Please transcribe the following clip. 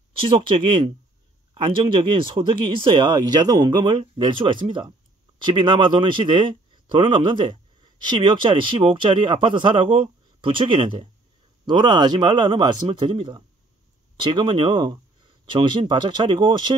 지속적인 안정적인 소득이 있어야 이자든 원금을 낼 수가 있습니다. 집이 남아도는 시대에 돈은 없는데 12억짜리 15억짜리 아파트 사라고 부추기는데 놀아나지 말라는 말씀을 드립니다. 지금은요, 정신 바짝 차리고.